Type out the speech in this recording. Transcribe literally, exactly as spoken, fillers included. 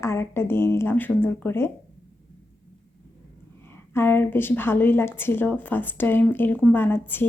আর একটা দিয়ে নিলাম সুন্দর করে। আর বেশ ভালোই লাগছিল, ফার্স্ট টাইম এরকম বানাচ্ছি।